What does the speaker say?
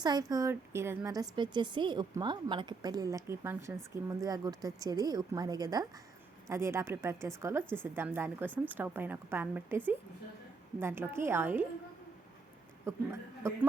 Sai food. ఈరోజు మన recipe వచ్చేసి ఉప్మా. మనకి పెళ్ళిళ్ళకి, ఫంక్షన్స్కి ముందుగా గుర్తొచ్చేది ఉప్మానే కదా. అది ఎలా ప్రిపేర్ చేసుకోవాలో చూసిద్దాం. దానికోసం స్టవ్ పైన ఒక పాన్ పెట్టేసి దాంట్లోకి ఆయిల్, ఉప్మా.